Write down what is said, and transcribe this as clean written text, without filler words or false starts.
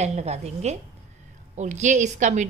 Line लगा देंगे। और ये इसका।